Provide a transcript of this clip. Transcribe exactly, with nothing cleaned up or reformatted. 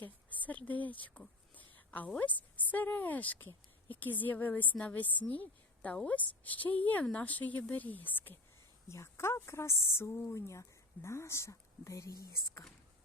Сердечко. А ось сережки, які з'явились навесні, та ось ще є в нашої берізки. Яка красуня наша берізка!